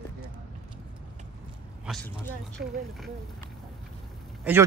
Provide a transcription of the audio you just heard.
Watch this, watch this. Hey, yo.